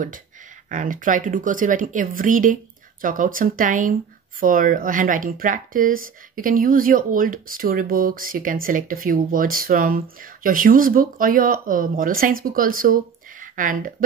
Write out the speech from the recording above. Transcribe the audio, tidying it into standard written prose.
And try to do cursive writing every day. Chalk out some time for handwriting practice. You can use your old storybooks. You can select a few words from your Hughes book or your moral science book also. But